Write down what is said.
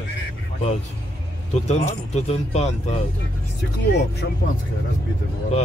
Patrz. To ten pan, tak. Стекло, шампанское разбитое.